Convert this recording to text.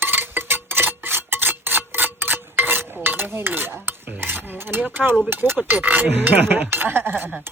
โหไม่ให้เหลือ อันนี้เอาข้าวลงไปคลุกก็จบได้มื้อนึงแล้ว